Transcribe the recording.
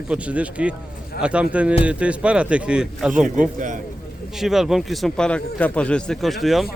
Po trzy dyszki. A tamten, to jest para tych albumków. Siwe albumki są para parzystych, kosztują?